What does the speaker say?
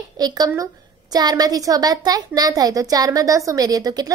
એકમનું. 4માંથી 6 બાદ થાય? ના થાય. તો 4માં 10 ઉમેરીએ તો કેટલો?